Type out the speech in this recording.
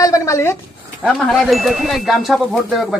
आइल बानी मालिक? ए महाराज, ई देखी ना, गामछा पर वोट देवे के बा।